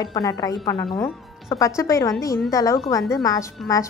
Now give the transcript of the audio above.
பண்ண ட்ரை பண்ணணும். ஸோ பச்சை பயிர் வந்து இந்த அளவுக்கு வந்து மேஷ்